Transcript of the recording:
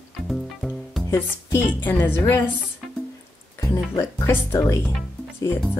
His feet and his wrists kind of look crystally. See, it's